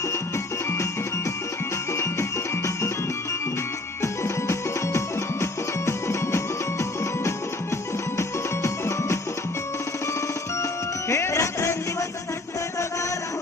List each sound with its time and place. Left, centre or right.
4.0 s music: left
11.1 s music: left